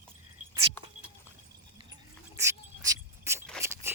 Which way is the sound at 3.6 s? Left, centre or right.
Centre.